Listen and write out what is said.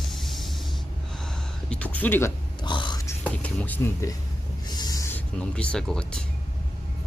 이 독수리가 이게 개멋있는데 좀 너무 비쌀 것 같아.